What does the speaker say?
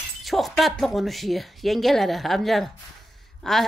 Çok tatlı konuşuyor yengelere, amca.